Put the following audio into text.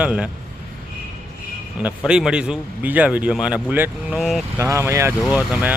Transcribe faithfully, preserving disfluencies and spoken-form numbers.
ને અને ફરી મળીશું બીજા વિડીયોમાં. અને બુલેટનું કામ અહીંયા જુઓ તમે.